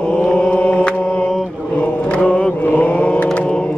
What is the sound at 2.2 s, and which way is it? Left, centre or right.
Mantra, left.